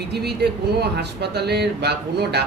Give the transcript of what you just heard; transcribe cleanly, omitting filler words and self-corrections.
পৃথিবীতে কোনো হাসপাতালের বা কোনো।